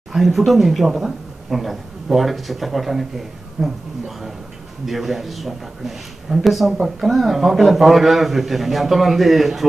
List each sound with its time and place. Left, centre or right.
0.1 s speech: centre
4.8 s speech: centre